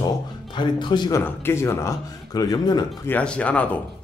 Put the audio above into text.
타일이 터지거나 깨지거나 그럴 염려는 크게 하지 않아도.